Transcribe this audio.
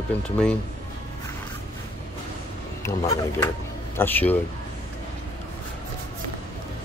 To me, I'm not gonna get it. I should.